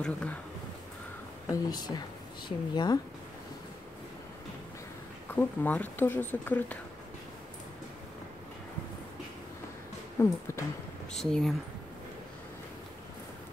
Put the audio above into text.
Дорого. А здесь семья. Клуб Март тоже закрыт. Ну, мы потом снимем.